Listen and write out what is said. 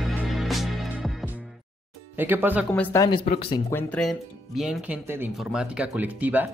¿Qué pasa? ¿Cómo están? Espero que se encuentren bien, gente de Informática Colectiva.